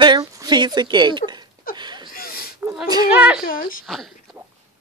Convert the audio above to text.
Piece of cake. Oh my gosh.